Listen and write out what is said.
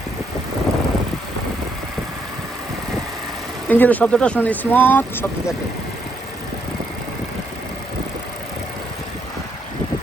ইঞ্জিনের শব্দটা শুনি, স্মুথ শব্দ দেখে।